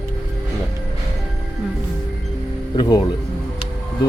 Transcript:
അല്ലേ? ഒരു ഹോള്. ഇത്.